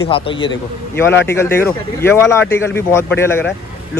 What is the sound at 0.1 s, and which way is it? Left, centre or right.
A man's voice, centre.